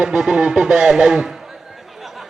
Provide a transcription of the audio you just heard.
देखील YouTube live.